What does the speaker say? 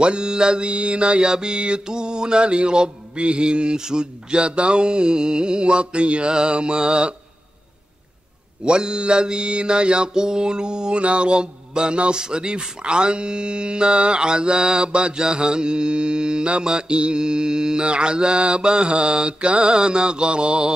والذين يبيتون لربهم سجدا وقياما. والذين يقولون ربنا اصرف عنا عذاب جهنم إن عذابها كان غراما.